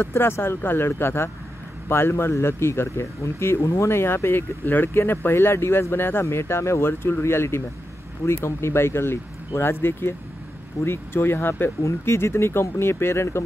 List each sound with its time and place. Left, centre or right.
0.0 s speech: left